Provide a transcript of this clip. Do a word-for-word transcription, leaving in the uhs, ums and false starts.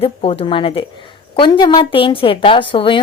போதுமானது. கொஞ்சமாக தேன் சேர்த்தா சுவையும்.